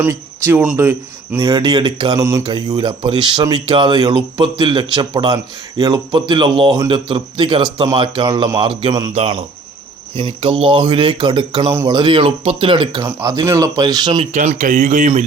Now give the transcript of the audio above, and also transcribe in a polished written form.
പരിശ്രമിച്ചുകൊണ്ട് നേടിയെടുക്കാനൊന്നും കഴിയൂല. പരിശ്രമിക്കാതെ എളുപ്പത്തിൽ രക്ഷപ്പെടാൻ, എളുപ്പത്തിൽ അള്ളാഹുവിന്റെ തൃപ്തി കരസ്ഥമാക്കാനുള്ള മാർഗമെന്താണ്? എനിക്ക് അള്ളാഹുവിലേക്ക് അടുക്കണം, വളരെ എളുപ്പത്തിൽ അടുക്കണം, അതിനുള്ള പരിശ്രമിക്കാൻ കഴിയുകയുമില്ല.